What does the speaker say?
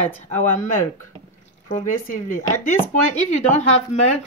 Our milk progressively. At this point, if you don't have milk,